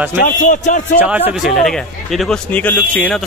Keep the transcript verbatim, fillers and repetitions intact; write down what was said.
चार सौ चार सौ चार सौ की सेल है, ठीक है। ये देखो स्नीकर लुक चाहिए ना तो।